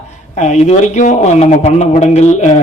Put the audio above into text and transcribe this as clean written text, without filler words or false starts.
இது வரைக்கும் நம்ம பண்ண படங்கள்.